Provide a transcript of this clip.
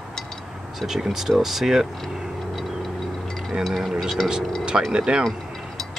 so that you can still see it. And then you're just going to tighten it down.